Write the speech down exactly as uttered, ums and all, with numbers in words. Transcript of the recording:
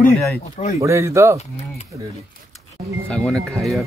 ବଢ଼ିଆ ହେଇଛି ତ? ରେଡ଼ି। ସାଙ୍ଗମାନେ, ଖାଇବା।